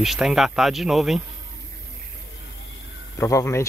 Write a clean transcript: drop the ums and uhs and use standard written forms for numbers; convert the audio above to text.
Bicho tá engatado de novo, hein? Provavelmente